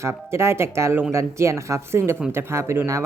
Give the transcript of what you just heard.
ครับจะได้จากการลง dungeon นะครับซึ่งเดี๋ยวผมจะพาไปดูนะ